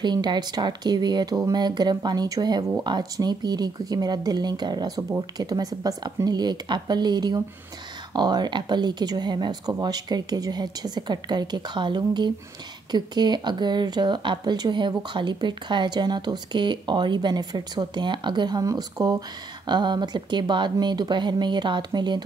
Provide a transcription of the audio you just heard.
Clean diet start की हुई है, तो मैं गर्म पानी जो है वो आज नहीं पी रही क्योंकि मेरा दिल नहीं कर रहा सुबह उठ के। तो मैं सब बस अपने लिए एक एप्पल ले रही हूँ और एप्पल लेके जो है मैं उसको वॉश करके जो है अच्छे से कट करके खा लूँगी, क्योंकि अगर एप्पल जो है वो खाली पेट खाया जाए ना तो उसके और ही बेनिफिट्स होते हैं। अगर हम उसको मतलब कि बाद में दोपहर में या रात में लें।